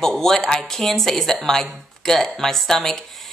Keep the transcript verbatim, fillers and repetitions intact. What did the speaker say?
But what I can say is that my gut, my stomach